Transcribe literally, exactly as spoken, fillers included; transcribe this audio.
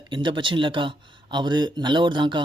எந்த பிரச்சனையும் இல்லைக்கா, அவர் நல்லவர் தான்க்கா.